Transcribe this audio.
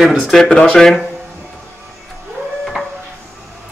Das sieht man da schön.